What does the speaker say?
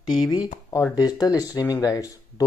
TV और digital streaming rights.